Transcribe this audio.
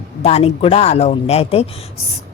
దానికి కూడా అలా ఉండే. అయితే.